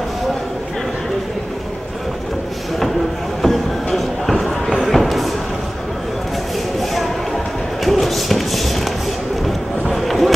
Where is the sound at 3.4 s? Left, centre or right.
Centre.